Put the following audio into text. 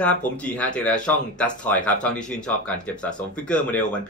ครับผมจีฮะเจอแล้วช่อง Just Toy ครับ ช่องที่ชื่นชอบการเก็บสะสมฟิกเกอร์โมเดลวัน